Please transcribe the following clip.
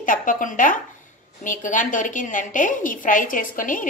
తప్పకుండా మీకు కానీ దొరికిందంటే ఈ ఫ్రై చేసుకొని.